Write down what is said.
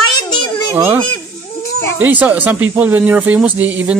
Huh? Hey, so, some people, when you're famous, they even